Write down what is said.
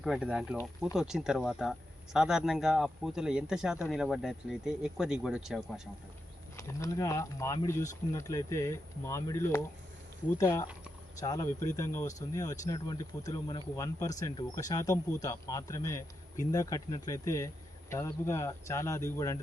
ఇటువంటి దాంట్లో పూత వచ్చిన తర్వాత సాధారణంగా ఆ పూతలో ఎంత శాతం నిలబడ్డట్లయితే ఎక్కువ దిగుబడి వచ్చే అవకాశం ఉంటుంది? జనరల్గా మామిడి చూసుకున్నట్లయితే మామిడిలో పూత చాలా విపరీతంగా వస్తుంది. వచ్చినటువంటి పూతలో మనకు 1%, 1% పూత మాత్రమే పింద కట్టినట్లయితే దాదాపుగా చాలా దిగుబడి, అంటే.